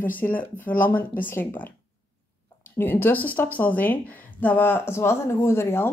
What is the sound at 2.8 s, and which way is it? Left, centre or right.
Speech, left.